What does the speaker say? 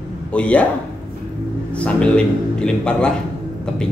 Oh iya? Sambil dilemparlah keping.